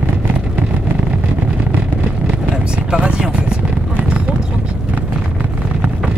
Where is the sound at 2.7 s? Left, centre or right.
Right.